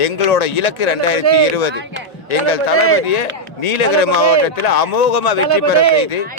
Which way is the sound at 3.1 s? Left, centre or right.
Left.